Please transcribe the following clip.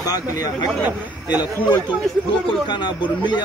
baake le, i ye hakkili i la kuwolu to, dookuwolu kana bori minnu ye